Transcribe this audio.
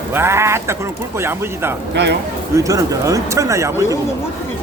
와따 그럼 굵고 야무지다. 그래요? 저는 엄청나 야무지고.